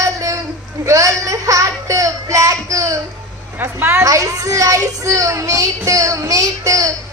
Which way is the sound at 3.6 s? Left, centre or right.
Right.